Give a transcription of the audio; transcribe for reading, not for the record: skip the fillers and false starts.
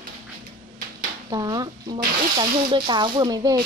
Đó, một ít giáng hương đuôi cáo vừa mới về.